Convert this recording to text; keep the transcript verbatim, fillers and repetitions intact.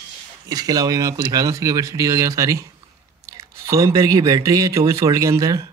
इसके अलावा मैं आपको दिखा दूँ इसकी कैपेसिटी वगैरह सारी। सौ एम्पेयर की बैटरी है चौबीस वोल्ट के अंदर।